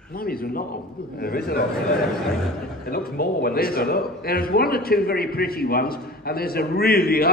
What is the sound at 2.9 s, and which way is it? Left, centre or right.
A man's voice, left.